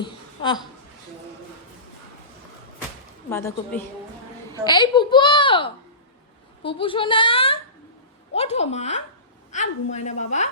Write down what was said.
আহ, বাঁধাকপি। এই পুপু, পুপু সোনা, ওঠো মা, আর ঘুমায় না বাবা।